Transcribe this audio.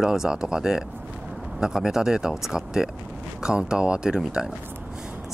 ラウザーとかでなんかメタデータを使ってカウンターを当てるみたいな。